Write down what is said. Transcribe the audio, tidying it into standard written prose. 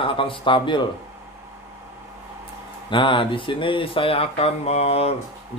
Akan stabil. Nah, di sini saya akan